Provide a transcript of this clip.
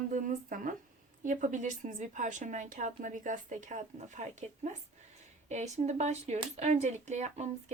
Zaman yapabilirsiniz. Bir parşömen kağıdına, bir gazete kağıdına fark etmez. Şimdi başlıyoruz. Öncelikle yapmamız